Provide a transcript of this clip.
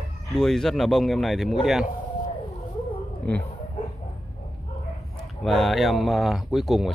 Đuôi rất là bông, em này thì mũi đen. Và em cuối cùng của